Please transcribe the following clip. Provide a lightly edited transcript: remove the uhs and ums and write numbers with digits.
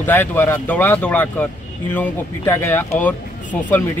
समुदाय द्वारा दौड़ा दौड़ा कर इन लोगों को पीटा गया और सोशल मीडिया।